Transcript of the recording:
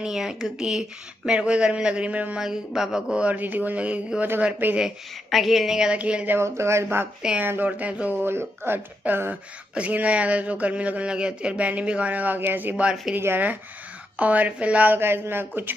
नहीं है, क्योंकि मेरे को ही गर्मी लग रही है, मेरे मम्मा पापा को और दीदी को लगी, क्योंकि वो तो घर पे ही थे। मैं खेलने गया था, खेलते वक्त तो भागते हैं दौड़ते हैं तो पसीना आता है तो गर्मी लगने लग जाती है। और बहन भी खाना खा के ऐसे ही बाहर फिर ही जा रहा है। और फिलहाल गाइस मैं कुछ।